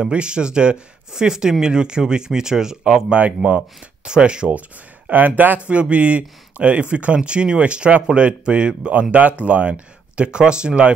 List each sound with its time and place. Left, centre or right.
0.0 s speech: centre
4.5 s speech: right
5.7 s speech: right